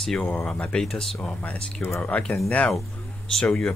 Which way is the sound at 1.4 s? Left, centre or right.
Left.